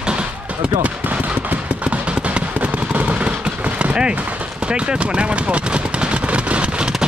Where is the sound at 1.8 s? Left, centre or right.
Right.